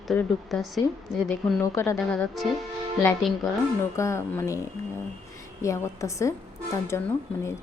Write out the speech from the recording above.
ভিতরে ঢুকতেছি। যে দেখুন নৌকাটা দেখা যাচ্ছে, লাইটিং করা নৌকা, মানে ইয়া করতেছে তার জন্য মানে।